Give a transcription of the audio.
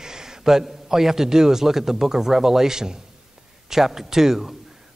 But all you have to do is look at the book of Revelation, chapter 2.